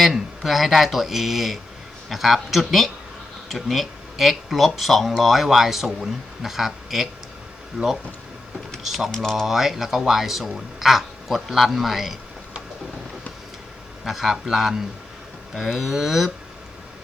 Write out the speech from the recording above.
นเพื่อให้ได้ตัว A นะครับ จุดนี้ x ลบ200 y 0นะครับ x ลบ200 แล้วก็ y 0อ่ะ กด run ใหม่นะครับ run ปึ๊บ